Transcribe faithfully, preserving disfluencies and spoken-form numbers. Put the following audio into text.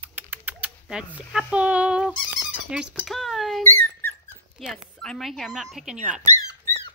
That's Apple. There's Pecan. Yes, I'm right here. I'm not picking you up.